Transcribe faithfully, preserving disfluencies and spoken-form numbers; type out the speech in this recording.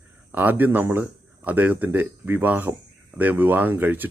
ആദ്യം നമ്മൾ അദ്ദേഹത്തിന്റെ വിവാഹം, അദ്ദേഹം വിവാഹം കഴിച്ചിട്ട്.